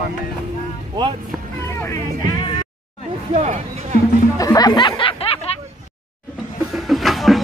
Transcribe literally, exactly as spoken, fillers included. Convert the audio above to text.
What?